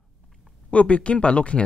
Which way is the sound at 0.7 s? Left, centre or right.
Left.